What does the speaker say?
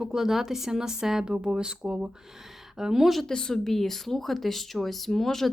Покладатися на себе обов'язково. Можете собі слухати щось, можете.